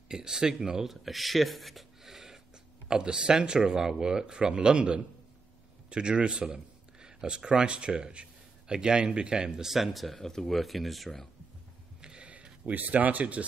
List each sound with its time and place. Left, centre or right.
0.1 s speech: centre
0.8 s speech: centre
2.0 s a sound: centre
2.9 s speech: centre
9.7 s speech: centre
10.0 s speech: centre
12.0 s a sound: right
12.7 s speech: right